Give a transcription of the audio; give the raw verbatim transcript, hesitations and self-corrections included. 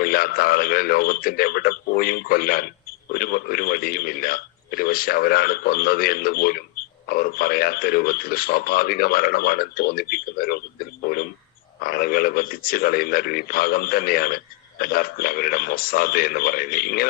ഇല്ലാത്ത ആളുകളെ ലോകത്തിന്റെ എവിടെ പോയും കൊല്ലാൻ ഒരു ഒരു മടിയുമില്ല. ഒരു പക്ഷെ അവരാണ് കൊന്നത് എന്ന് പോലും അവർ പറയാത്ത രൂപത്തിൽ, സ്വാഭാവിക മരണമാണെന്ന് തോന്നിപ്പിക്കുന്ന രൂപത്തിൽ പോലും ആളുകളെ വധിച്ചു കളയുന്ന ഒരു വിഭാഗം തന്നെയാണ് യഥാർത്ഥത്തിൽ അവരുടെ മൊസാദ് എന്ന് പറയുന്നത്. ഇങ്ങനെ.